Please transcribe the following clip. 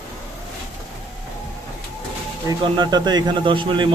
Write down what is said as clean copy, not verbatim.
এই কর্নারটাতে এখানে 10 মিলি।